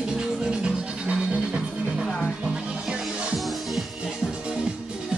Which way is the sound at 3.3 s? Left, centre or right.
Centre.